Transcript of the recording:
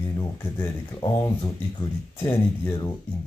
ديالو كذلك ال 11 و écurie الثاني ديالو.